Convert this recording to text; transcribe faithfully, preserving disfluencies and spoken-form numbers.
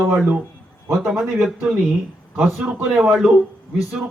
వాళ్ళు, కొంతమంది వ్యక్తుల్ని కసురుకునే వాళ్ళు, విసురు.